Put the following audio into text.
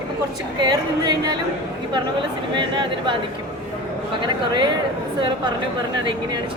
ഇപ്പൊ കുറച്ച് കെയർ നിന്ന് കഴിഞ്ഞാലും ഈ പറഞ്ഞ പോലെ സിനിമേനെ അതിന് ബാധിക്കും. അപ്പം അങ്ങനെ കുറേ സാറ് പറഞ്ഞു പറഞ്ഞ് അതെങ്ങനെയാണ്.